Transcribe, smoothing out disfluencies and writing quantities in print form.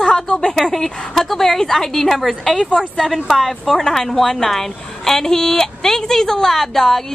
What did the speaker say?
Huckleberry. Huckleberry's ID number is A4754919, and he thinks he's a lab dog.